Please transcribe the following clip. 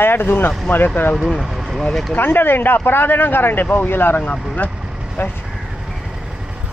අයට දුන්නා. කුමාරයා කරව දුන්නා. කණ්ඩ දෙන්න අපරාධ නම් කරන්න එපා උයලා අරන් ආපු එක.